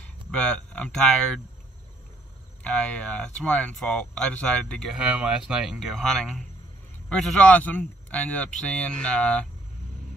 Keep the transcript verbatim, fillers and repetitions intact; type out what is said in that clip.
But I'm tired. I, uh, it's my own fault. I decided to get home last night and go hunting, which was awesome. I ended up seeing, uh,